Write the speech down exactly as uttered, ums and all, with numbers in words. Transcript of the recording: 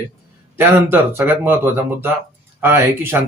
त्यानंतर सगळ्यात महत्त्वाचा मुद्दा हा आहे की शांत.